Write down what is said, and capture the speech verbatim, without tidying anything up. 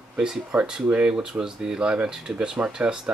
Basically part two A, which was the live AnTuTu benchmark test.